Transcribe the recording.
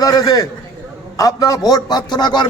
আপনারা ভোট প্রার্থনা করবেন।